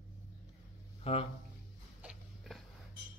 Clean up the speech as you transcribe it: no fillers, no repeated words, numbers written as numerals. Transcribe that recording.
ها.